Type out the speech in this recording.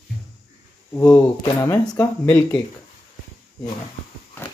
वो क्या नाम है इसका, मिल्क केक। ये।